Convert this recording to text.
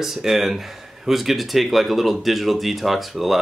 And it was good to take like a little digital detox for the last